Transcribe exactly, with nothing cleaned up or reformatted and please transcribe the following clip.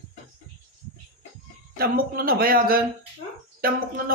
Tamok na nabayagan. Tamok na.